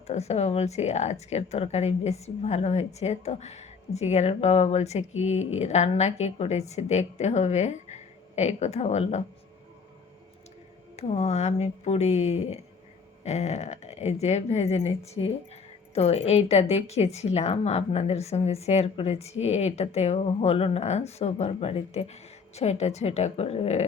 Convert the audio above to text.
তো সবাই বলছি আজকের তরকারি বেশি ভালো হয়েছে। তো জিগারের বাবা বলছে কি রান্না কে করেছে দেখতে হবে, এই কথা বললো। তো আমি পুরি এই যে ভেজে নিচ্ছি। তো এইটা দেখিয়েছিলাম, আপনাদের সঙ্গে শেয়ার করেছি, এইটাতেও হলো না। সবার বাড়িতে ছয়টা ছয়টা করে।